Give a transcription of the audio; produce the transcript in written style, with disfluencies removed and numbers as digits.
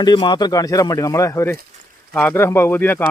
വേണ്ടി മാത്രം കാണിച്ചു തരാൻ വേണ്ടി നമ്മളെ ഒരു ആഗ്രഹം ഭഗവതിനെ.